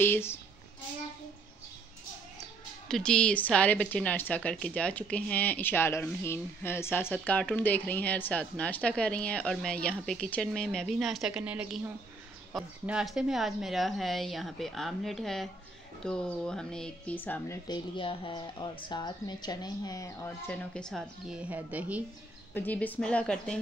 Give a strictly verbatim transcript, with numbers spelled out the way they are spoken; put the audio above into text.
तो जी सारे बच्चे नाश्ता करके जा चुके हैं। ईशाल और महीन साथ साथ कार्टून देख रही हैं और साथ नाश्ता कर रही हैं, और मैं यहाँ पे किचन में मैं भी नाश्ता करने लगी हूँ। और नाश्ते में आज मेरा है यहाँ पे आमलेट है, तो हमने एक पीस आमलेट ले लिया है और साथ में चने हैं और चनों के साथ ये है दही। तो जी बिस्मिल्लाह करते हैं।